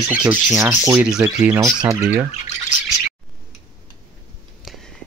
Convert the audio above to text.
Porque eu tinha arco-íris aqui e não sabia.